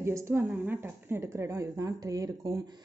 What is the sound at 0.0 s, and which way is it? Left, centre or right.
A woman's voice, right.